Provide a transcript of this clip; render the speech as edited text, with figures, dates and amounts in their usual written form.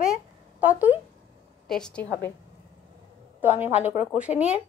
ততই টেস্টি হবে। তো আমি ভালো করে কষে নিয়ে।